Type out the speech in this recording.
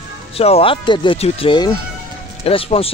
So after the two train,